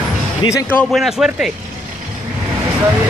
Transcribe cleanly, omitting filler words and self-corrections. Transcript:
Dicen que es buena suerte.